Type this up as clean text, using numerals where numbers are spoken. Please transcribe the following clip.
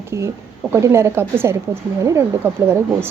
1.5 cup సరిపోతుంది కానీ 2 కప్పుల వరకు పోసాను.